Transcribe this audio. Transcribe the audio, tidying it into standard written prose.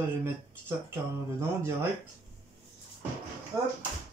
Je vais mettre ça carrément dedans, direct. Hop.